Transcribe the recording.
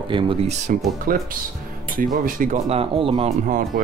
In with these simple clips. So you've obviously got that, all the mounting hardware.